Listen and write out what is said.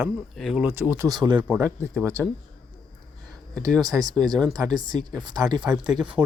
এগুলো হচ্ছে উঁচু সোলের প্রোডাক্ট, দেখতে পাচ্ছেন। এটিরও সাইজ পেয়ে যাবেন 36, 35 থেকে 40।